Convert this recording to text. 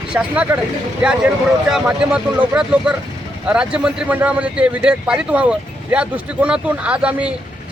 शासनाकडे या जेल भरोच्या माध्यमातून लवकरात लवकर राज्य मंत्रिमंडळामध्ये ते विधेयक पारित व्हावं या दृष्टिकोनातून आज आम्ही.